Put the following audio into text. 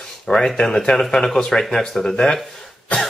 Right, then the Ten of Pentacles right next to the deck.